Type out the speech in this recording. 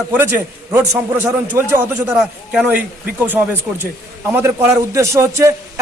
করেছে, রোড সম্প্রসারণ চলছে, অথচ তারা কেন এই বিক্ষোভ সমাবেশ করছে? আমাদের করার উদ্দেশ্য হচ্ছে।